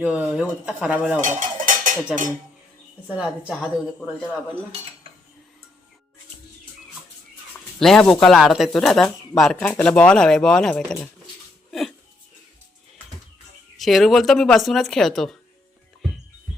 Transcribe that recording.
हे होतं खराब व्हायला होतं त्याच्यामुळे. चला, आधी चहा देऊ दे कुरलच्या बाबांना. लय हा बोकाला आडत येतो ना आता बारका, त्याला बॉल हवाय, बॉल हवाय त्याला. शेरू बोलतो, मी बसूनच खेळतो.